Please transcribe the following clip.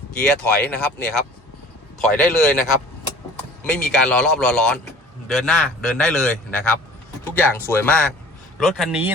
เกียร์ถอยนะครับเนี่ยครับ ถอยได้เลยนะครับ ไม่มีการรอรอบรอร้อน เดินหน้าเดินได้เลยนะครับ ทุกอย่างสวยมาก รถคันนี้